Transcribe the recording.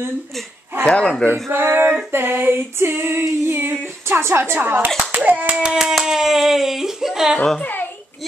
Calendar. Happy birthday to you. Cha cha cha. Yay! Okay.